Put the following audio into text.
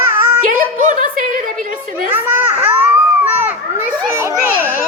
Gelip burada seyredebilirsiniz. Evet.